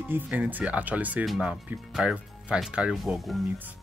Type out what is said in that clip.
If anything actually say now people carry fight, carry war go meet.